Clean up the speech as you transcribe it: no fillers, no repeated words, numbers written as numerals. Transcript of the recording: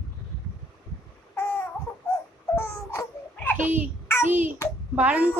কি কি বারণ।